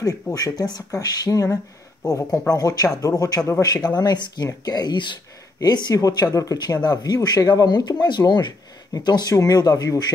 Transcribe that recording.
Falei, poxa, eu tenho essa caixinha, né? Pô, vou comprar um roteador, o roteador vai chegar lá na esquina. Que é isso? Esse roteador que eu tinha da Vivo chegava muito mais longe. Então, se o meu da Vivo